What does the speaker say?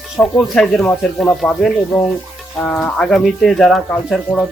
সকল সাইজের মাছের পোনা পাবেন এবং আগামীতে যারা কালচার করার।